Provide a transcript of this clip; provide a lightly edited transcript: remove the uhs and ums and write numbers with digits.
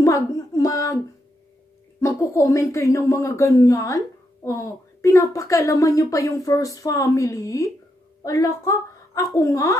Magko-comment kayo ng mga ganyan. Oh, pinapakialaman nyo pa yung first family. Ala ka, ako nga.